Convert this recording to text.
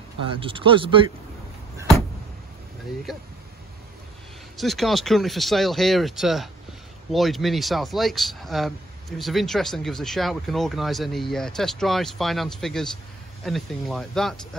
And just to close the boot, there you go. So this car's currently for sale here at Lloyd Mini South Lakes. If it's of interest, then give us a shout. We can organise any test drives, finance figures, anything like that.